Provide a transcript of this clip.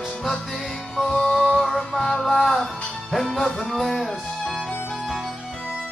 Nothing more of my life and nothing less.